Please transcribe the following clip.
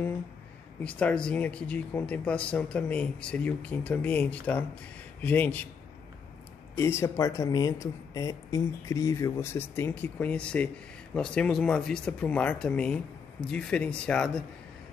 Um estarzinho aqui de contemplação também, que seria o quinto ambiente, tá? Gente, esse apartamento é incrível, vocês têm que conhecer. Nós temos uma vista para o mar também, diferenciada.